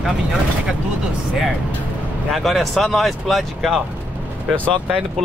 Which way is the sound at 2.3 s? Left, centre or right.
Centre.